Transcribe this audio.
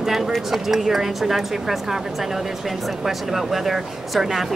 Denver to do your introductory press conference. I know there's been some question about whether certain athletes